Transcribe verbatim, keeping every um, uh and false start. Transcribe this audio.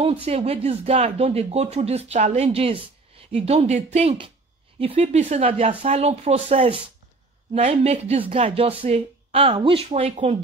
Don't say where this guy don't they go through these challenges. He don't they think. If it be say that the asylum process, now it make this guy just say, ah, which one he can.